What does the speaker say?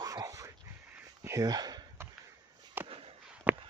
From here.